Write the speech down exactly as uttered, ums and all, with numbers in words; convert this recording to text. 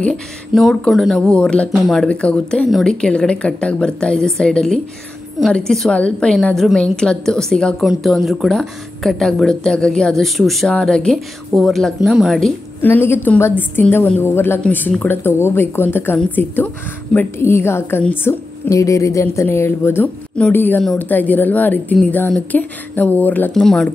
ನೋಡಿಕೊಂಡು ನಾವು ಓವರ್ಲಾಕ್ನ ಮಾಡಬೇಕಾಗುತ್ತೆ. ನೋಡಿ, ಕೆಳಗಡೆ ಕಟ್ಟಾಗಿ ಬರ್ತಾ ಇದೆ ಸೈಡಲ್ಲಿ. ಆ ರೀತಿ ಸ್ವಲ್ಪ ಏನಾದರೂ ಮೈನ್ ಕ್ಲಾತ್ ಸಿಗಾಕೊಂತು ಅಂದರೂ ಕೂಡ ಕಟ್ಟಾಗಿಬಿಡುತ್ತೆ. ಹಾಗಾಗಿ ಆದಷ್ಟು ಹುಷಾರಾಗಿ ಓವರ್ಲಾಕ್ನ ಮಾಡಿ. ನನಗೆ ತುಂಬ ದಿವಸದಿಂದ ಒಂದು ಓವರ್ಲಾಕ್ ಮಿಷಿನ್ ಕೂಡ ತಗೋಬೇಕು ಅಂತ ಕನಸಿತ್ತು, ಬಟ್ ಈಗ ಆ ಕನಸು ಈಡೇರಿದೆ ಅಂತಲೇ ಹೇಳ್ಬೋದು. ನೋಡಿ, ಈಗ ನೋಡ್ತಾ ಇದ್ದೀರಲ್ವ, ಆ ರೀತಿ ನಿಧಾನಕ್ಕೆ ನಾವು ಓವರ್ಲಾಕ್ನ ಮಾಡ್ಕೊ.